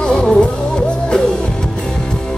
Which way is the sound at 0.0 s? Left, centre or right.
Centre.